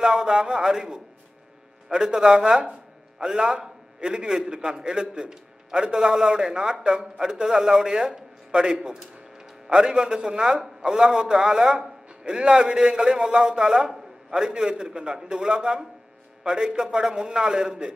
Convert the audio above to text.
முதலாவதாக அறிவு, அடுத்ததாக அல்லாஹ் எழுதி வைத்திருக்கான் எழுத்து, அடுத்ததாக அல்லாஹ்வுடைய நாட்டம், அடுத்தது அல்லாஹ்வுடைய படைப்பு. அறிவு என்று சொன்னால் அல்லாஹ் தஆலா எல்லா விடயங்களையும் அல்லாஹ் தஆலா அறிந்து வைத்திருக்கின்றான். இந்த உலகம் படைக்கப்பட முன்னால் இருந்து.